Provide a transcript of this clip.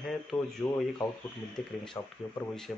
है तो जो एक आउटपुट मिलती है क्रैंकशाफ्ट के ऊपर वही से।